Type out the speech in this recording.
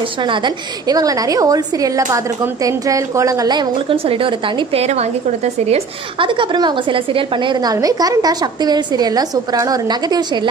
விஸ்வநாதன். இவங்களை நிறைய ஓல்ட் சீரியல்ல பார்த்துருக்கோம். தென்றல், கோலங்கள்லாம் இவங்களுக்குன்னு சொல்லிட்டு ஒரு தனி பேரை வாங்கி கொடுத்த சீரியல்ஸ். அதுக்கப்புறமா அவங்க சில சீரியல் பண்ணியிருந்தாலுமே கரண்டாக சக்திவேல் சீரியல்ல சூப்பரான ஒரு நெகட்டிவ் ஷேட்ல.